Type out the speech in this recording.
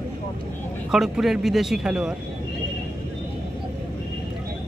খড়গপুরের বিদেশি খেলোয়াড়।